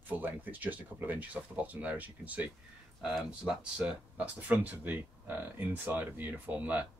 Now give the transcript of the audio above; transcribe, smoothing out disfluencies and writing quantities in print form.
full length. It's just a couple of inches off the bottom there, as you can see. So that's the front of the inside of the uniform there.